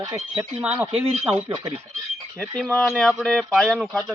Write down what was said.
કે ખેતીમાં આનો કેવી રીતના ઉપયોગ કરી શકે? ખેતીમાં અને આપણે પાયાનું ખાતર.